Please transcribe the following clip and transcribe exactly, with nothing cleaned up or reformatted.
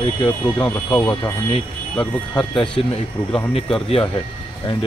एक प्रोग्राम रखा हुआ था हमने, लगभग हर तहसील में एक प्रोग्राम हमने कर दिया है। एंड।